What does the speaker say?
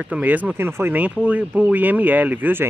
Mesmo, que não foi nem pro IML, viu, gente?